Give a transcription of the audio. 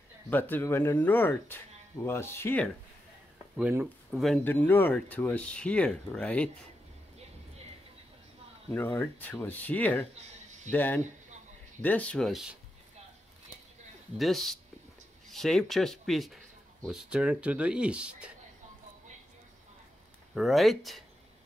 But when the north was here, when the north was here, right? North was here, then this same chess piece was turned to the east, right?